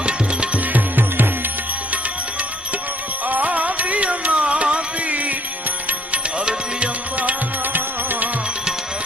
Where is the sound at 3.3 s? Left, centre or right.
Right.